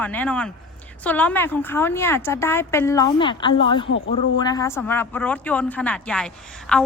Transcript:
อนแน่นอน ส่วนล้อแม็กของเขาเนี่ยจะได้เป็นล้อแม็กอลลอย 6 รูนะคะสำหรับรถยนต์ขนาดใหญ่เอา